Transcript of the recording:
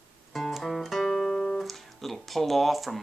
Little pull off from